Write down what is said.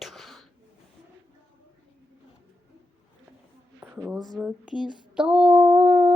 Kazakistan.